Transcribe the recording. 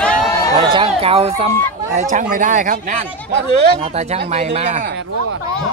แต่ช่างเก่าซ้ำไอ้ช่างไม่ได้ครับ นั่นมาถึง เอาแต่ช่างใหม่มา